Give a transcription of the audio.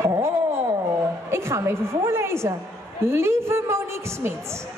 Oh, ik ga hem even voorlezen. Lieve Monique Smit.